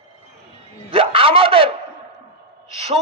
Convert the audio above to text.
যে আমাদের।